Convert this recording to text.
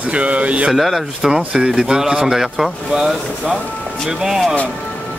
Celle-là, là, justement, c'est les deux qui sont derrière toi? Ouais, c'est ça. Mais bon,